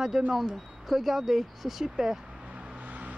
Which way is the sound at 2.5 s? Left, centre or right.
Right.